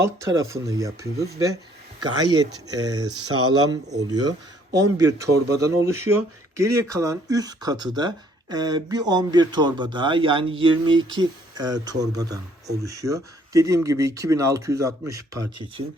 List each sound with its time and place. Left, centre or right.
0.0 s speech: centre